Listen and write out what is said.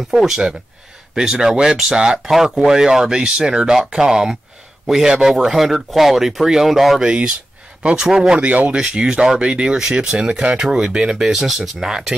47. Visit our website, parkwayrvcenter.com. We have over 100 quality pre-owned RVs. Folks, we're one of the oldest used RV dealerships in the country. We've been in business since